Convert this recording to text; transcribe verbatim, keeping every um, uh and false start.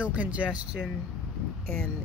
Congestion in.